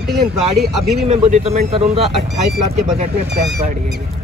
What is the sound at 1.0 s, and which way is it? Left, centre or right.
Speech, centre.